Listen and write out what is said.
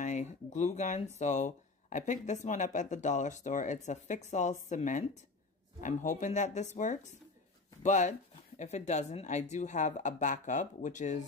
My glue gun, so I picked this one up at the dollar store. It's a Fixol cement. I'm hoping that this works, but if it doesn't, I do have a backup, which is